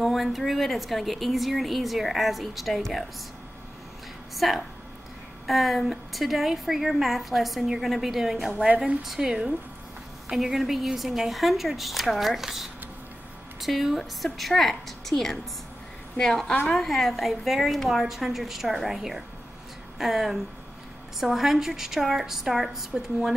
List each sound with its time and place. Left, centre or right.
0.0 s a woman's voice: centre
4.4 s a woman's voice: centre
8.6 s a woman's voice: centre